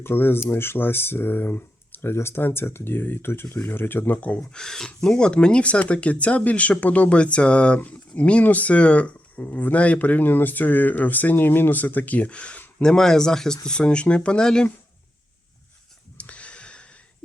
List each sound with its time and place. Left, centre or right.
0.0 s speech: left
4.6 s speech: centre
16.1 s a sound: centre